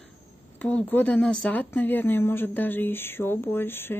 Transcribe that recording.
Полгода назад, наверное, может даже еще больше.